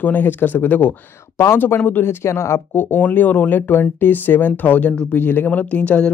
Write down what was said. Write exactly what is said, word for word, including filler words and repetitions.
क्यों नहीं हेज कर सकते। देखो पाँच सौ पॉइंट में दूर हेज किया ना आपको ओनली और only twenty seven thousand rupees ही लेगा, मतलब तीन चार हज़ार।